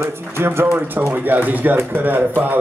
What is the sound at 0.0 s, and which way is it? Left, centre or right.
A man's voice, right.